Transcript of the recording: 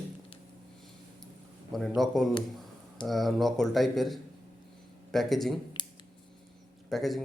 মানে নকল টাইপের প্যাকেজিং।